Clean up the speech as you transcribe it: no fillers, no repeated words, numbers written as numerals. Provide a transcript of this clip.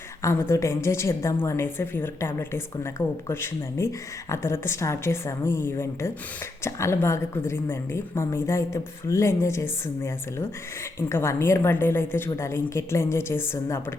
ఆమెతోటి enjoy చేద్దాము అనేసి fever tablet వేసుకున్నాక ఓపిక వచ్చిందండి. ఆ తర్వాత స్టార్ట్ చేసాము ఈ ఈవెంట్. చాలా బాగా కుదిరిందండి. మా మీద అయితే ఫుల్ ఎంజాయ్ చేస్తుంది అసలు. ఇంకా 1 ఇయర్ బర్త్డేలో అయితే చూడాలి ఇంకెట్లా ఎంజాయ్ చేస్తుందో. అప్పుడు.